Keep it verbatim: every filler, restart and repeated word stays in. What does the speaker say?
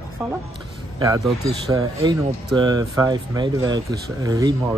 Gevallen? Ja, dat is uh, één op de vijf medewerkers remote.